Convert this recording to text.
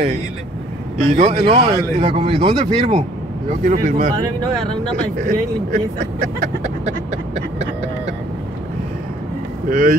¿Y dónde firmo? Yo quiero firmar. El compadre vino a agarrar una maestría en limpieza. Ay,